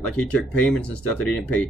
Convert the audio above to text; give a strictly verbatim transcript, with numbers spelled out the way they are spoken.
Like he took payments and stuff that he didn't pay.